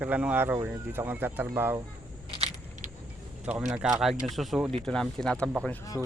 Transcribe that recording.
Nung araw eh, dito ako nagtatrabaho. Dito kami nagkakahig ng suso, dito namin tinatambak yung suso.